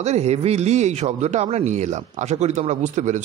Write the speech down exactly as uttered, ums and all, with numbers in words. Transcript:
আমাদের হেভিলি এই শব্দটা আমরা নিয়ে এলাম। আশা করি তোমরা বুঝতে পেরেছো।